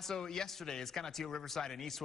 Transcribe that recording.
So yesterday, as Canutillo, Riverside, and Eastwood.